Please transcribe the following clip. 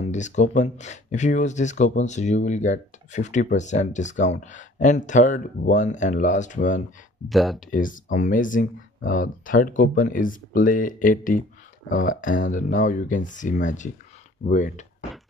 This coupon, if you use this coupon, so you will get 50% discount. And third one and last one, that is amazing. Third coupon is play 80, and now you can see magic. Wait.